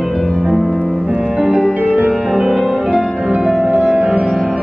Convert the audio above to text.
(no speech)